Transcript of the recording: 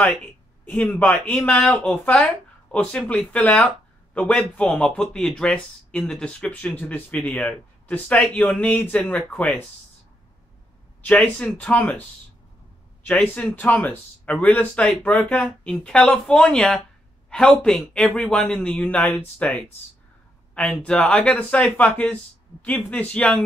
Him by email or phone, or simply fill out the web form. I'll put the address in the description to this video to state your needs and requests. Jason Thomas. Jason Thomas, a real estate broker in California, helping everyone in the United States. And I gotta say, fuckers, give this young